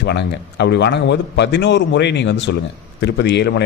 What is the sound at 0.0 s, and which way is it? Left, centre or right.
Speech, left.